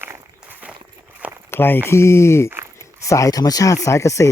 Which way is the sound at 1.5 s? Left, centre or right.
Left.